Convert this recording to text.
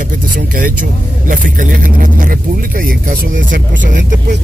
Petición que ha hecho la Fiscalía General de la República y en caso de ser procedente, pues.